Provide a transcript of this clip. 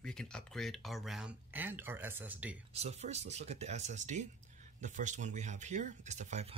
We can upgrade our RAM and our SSD. So first, let's look at the SSD. The first one we have here is the 500.